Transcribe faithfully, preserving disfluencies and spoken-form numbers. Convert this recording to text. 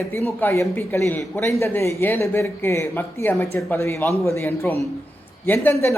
திமுக எம்பிக்களில் குறைந்தது ஏழு பேருக்கு மத்திய அமைச்சர் பதவி வாங்குவது என்றும், எந்தெந்த